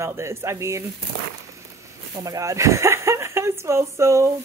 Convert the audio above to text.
This. I mean, oh my God. It smells so